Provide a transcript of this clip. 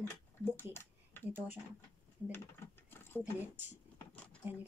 Bouquet. Ito siya. And then, open it. And you